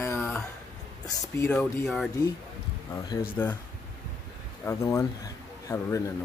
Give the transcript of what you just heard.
Speedo DRD. Here's the other one. Have it written in the